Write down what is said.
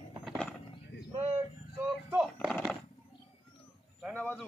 दाहिना बाजू।